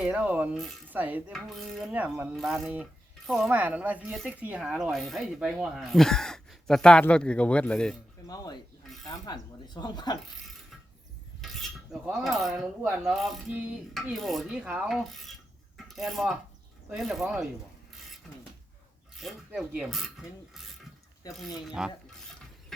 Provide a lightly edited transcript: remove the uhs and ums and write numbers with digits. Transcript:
เราใส่แต่ผู้อื่นเนี่ยมันบานนี้โทรมานั่นว่าสิเฮ็ดแท็กซี่500ไผสิไปหัวหา สตาร์ทรถก็เบิดแล้วเด้ ไปเมาไว้หัน3,000บ่ได้2,000 เจ้าของเรานั่นอ้วนๆดอกที่วีโวสีขาวแม่นบ่เคยเห็นเจ้าของเราอยู่บ่เห็นเตี้ยวเกม เห็นแต่พวกนี้ ฮะ